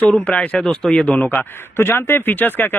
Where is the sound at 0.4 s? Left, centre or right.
Centre.